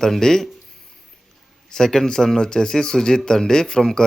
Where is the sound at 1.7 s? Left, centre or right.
Centre.